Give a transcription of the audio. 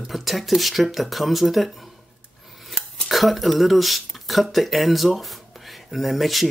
The protective strip that comes with it, cut the ends off, and then make sure